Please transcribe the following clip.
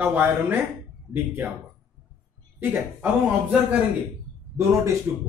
Wire हमने dip किया हुआ, ठीक है। अब हम ऑब्जर्व करेंगे दोनों टेस्ट ट्यूब को।